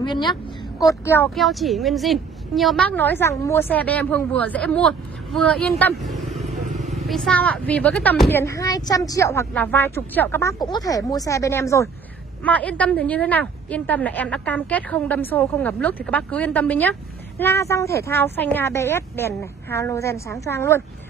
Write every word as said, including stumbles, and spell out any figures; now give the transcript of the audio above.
Nguyên nhá. Cột kèo keo chỉ nguyên zin. Nhiều bác nói rằng mua xe bê em Hương vừa dễ mua, vừa yên tâm. Vì sao ạ? Vì với cái tầm tiền hai trăm triệu hoặc là vài chục triệu các bác cũng có thể mua xe bên em rồi. Mà yên tâm thì như thế nào? Yên tâm là em đã cam kết không đâm xô, không ngập nước thì các bác cứ yên tâm đi nhé. La răng thể thao, phanh a bê ét, đèn này, halogen sáng choang luôn.